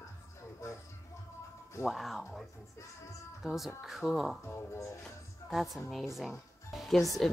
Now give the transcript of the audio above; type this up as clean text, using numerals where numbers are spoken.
Wow. 1960s. Those are cool. That's amazing. It